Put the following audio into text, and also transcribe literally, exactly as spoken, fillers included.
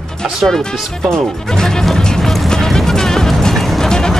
I started with this phone.